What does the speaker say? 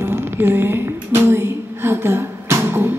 유일무이하다라고.